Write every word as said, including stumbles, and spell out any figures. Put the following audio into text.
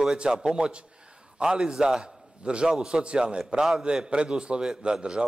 Veća pomoć, ali za državu socijalne pravde preduslov je da država